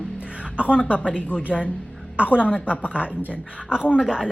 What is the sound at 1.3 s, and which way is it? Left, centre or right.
Speech, left.